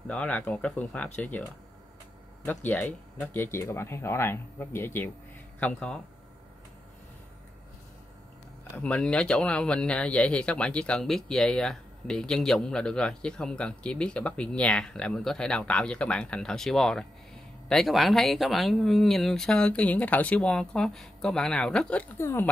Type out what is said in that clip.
Đó là một cái phương pháp sửa chữa rất dễ, rất dễ chịu, các bạn thấy rõ ràng, rất dễ chịu, không khó. Mình ở chỗ nào mình vậy thì các bạn chỉ cần biết về điện dân dụng là được rồi, chứ không cần chỉ biết là bắt điện nhà là mình có thể đào tạo cho các bạn thành thợ sửa bo rồi. Để các bạn thấy, các bạn nhìn sơ cái những cái thợ sửa bo có bạn nào rất ít.